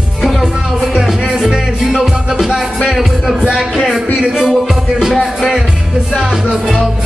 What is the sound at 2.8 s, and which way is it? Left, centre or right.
Music, centre.